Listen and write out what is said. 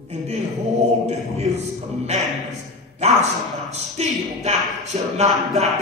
And then hold to his commandments. Thou shalt not steal, thou shalt not.